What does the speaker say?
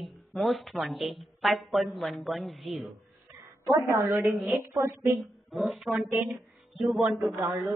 Most Wanted 5.1.0. For downloading Need for Speed Most Wanted, you want to download.